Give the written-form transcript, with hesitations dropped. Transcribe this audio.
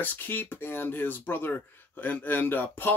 Keep and his brother and Paul.